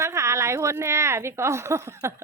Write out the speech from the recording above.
มาขาหลายคนแน่พี่กอ